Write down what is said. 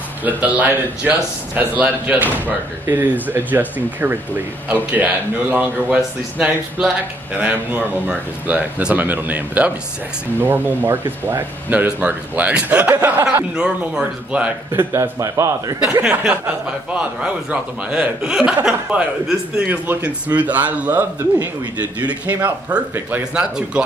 Let the light adjust. Has the light adjusted, Parker? It is adjusting currently. Okay, I am no longer Wesley Snipes Black, and I am normal Marcus Black. That's not my middle name, but that would be sexy. Normal Marcus Black? No, just Marcus Black. Normal Marcus Black. That's my father. That's my father. I was dropped on my head. But this thing is looking smooth, and I love the paint we did, dude. It came out perfect. Like, it's not too glossy.